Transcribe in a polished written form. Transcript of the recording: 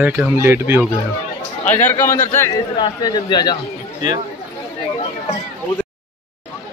है कि हम लेट भी हो गए हैं। अजहर का मंदिर से इस रास्ते जल्दी आ जा। ये।